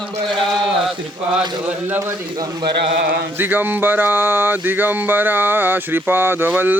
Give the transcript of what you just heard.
Shripad Vallabh Digambara. Digambara Digambara Shripad.